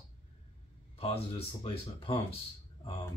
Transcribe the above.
Positive displacement pumps.